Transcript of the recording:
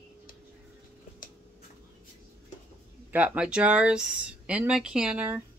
Got my jars in my canner.